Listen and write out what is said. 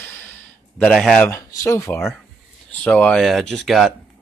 that I have so far. So I just got